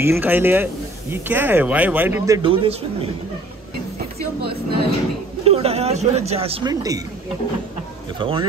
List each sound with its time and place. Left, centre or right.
0.0 s speech: centre
4.4 s train: right
5.4 s speech: centre
8.2 s speech: centre